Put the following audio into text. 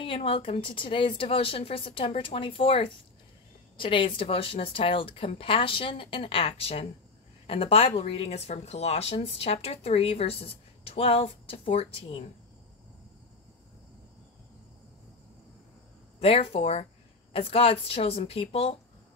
And welcome to today's devotion for September 24th. Today's devotion is titled Compassion in Action, and the Bible reading is from Colossians chapter 3, verses 12 to 14. Therefore, as God's chosen people,